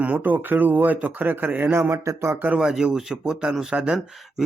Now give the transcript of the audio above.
મોટો ખેડૂત હોય તો ખરેખર એના માટે તો આ કરવા જેવું છે, પોતાનું સાધન.